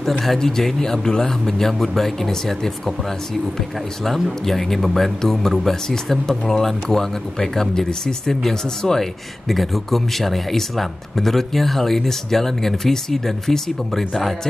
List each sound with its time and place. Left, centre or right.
0.2 s speech: centre
4.0 s speech: centre